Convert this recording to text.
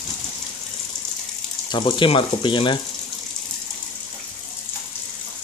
Από εκεί, Μάρκο, πήγαινε.